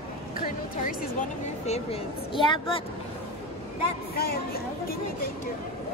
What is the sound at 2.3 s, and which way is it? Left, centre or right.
Speech, centre.